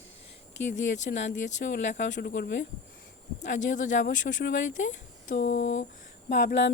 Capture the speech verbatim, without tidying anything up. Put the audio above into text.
কি দিয়েছে না দিয়েছে ও লেখাও শুরু করবে। আর যেহেতু যাবো শ্বশুর বাড়িতে, তো ভাবলাম।